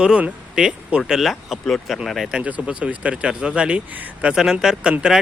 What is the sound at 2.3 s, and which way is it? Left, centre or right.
Speech, centre.